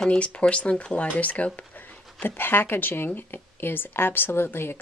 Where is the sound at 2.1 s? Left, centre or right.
Left.